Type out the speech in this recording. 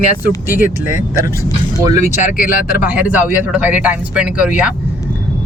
मी आज सुट्टी घेतले, तर बोल विचार केला तर बाहेर जाऊया, थोडं काही टाइम स्पेंड करूया.